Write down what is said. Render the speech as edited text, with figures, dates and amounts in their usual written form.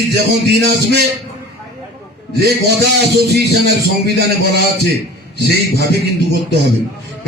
যখন দিন আসবে, যে কথা অ্যাসোসিয়েশনের সংবিধানে বলা আছে সেইভাবে কিন্তু করতে হবে।